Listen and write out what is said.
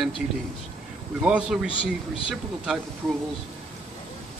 MTDs. We've also received reciprocal type approvals.